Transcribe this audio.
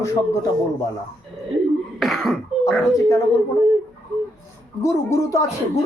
শব্দটা বলবা না। আমি বলছি কেন বলবো না? গুরু গুরু তো আছে, গুরু।